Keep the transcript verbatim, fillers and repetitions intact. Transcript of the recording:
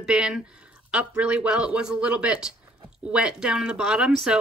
Bin up really well. It was a little bit wet down in the bottom, so.